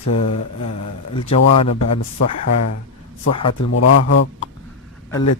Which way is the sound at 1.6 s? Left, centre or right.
Left.